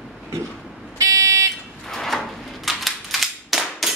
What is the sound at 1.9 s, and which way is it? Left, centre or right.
Cap gun, centre.